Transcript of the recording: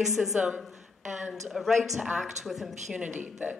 Racism and a right to act with impunity that